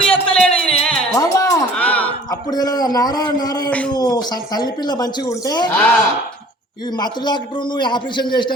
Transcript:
ఎత్తలేడు ఈయన. బాబా అప్పుడు తెలియదా నారాయణ నారాయణ నువ్వు తల్లి పిల్ల మంచిగా ఉంటే ఈ మత్తు డాక్టర్ నువ్వు ఆపరేషన్ చేసిన.